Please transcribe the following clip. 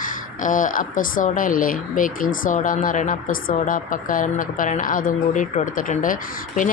അപ്പസോഡ അല്ലേ, baking soda എന്ന് പറയുന്ന അപ്പസോഡ, അപ്പക്കാരം എന്നൊക്കെ പറയണ അതും കൂടി ഇട്ട് കൊടുത്തിട്ടുണ്ട്. പിന്നെ.